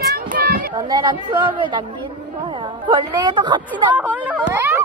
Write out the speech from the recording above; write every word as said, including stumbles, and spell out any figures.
너네랑 추억을 남기는 거야. 벌레도 같이 남기는 거야?